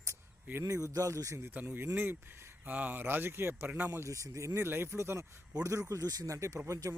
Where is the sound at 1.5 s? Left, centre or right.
Right.